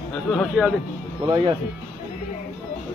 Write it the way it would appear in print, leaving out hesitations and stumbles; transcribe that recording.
Mesut hoş geldin. Kolay gelsin.